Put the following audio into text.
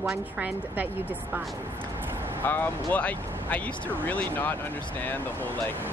One trend that you despise? Well, I used to really not understand the whole like